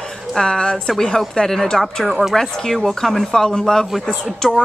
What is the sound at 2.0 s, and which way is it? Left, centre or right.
A woman's voice, centre.